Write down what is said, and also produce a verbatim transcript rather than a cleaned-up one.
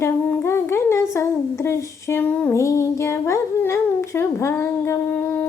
గగనసదృశ్యం మేఘవర్ణం శుభాంగం.